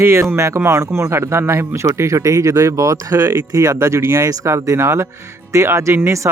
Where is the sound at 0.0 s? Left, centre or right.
Right.